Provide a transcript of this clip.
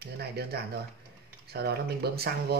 Như này đơn giản rồi. Sau đó là mình bơm xăng vô.